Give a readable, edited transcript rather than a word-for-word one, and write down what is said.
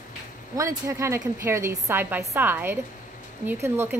I wanted to kind of compare these side by side. You can look and